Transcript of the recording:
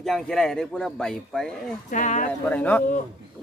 อย่างขี้ไรได้ผู้ละใบไป สาธุ บ่ได้เนาะ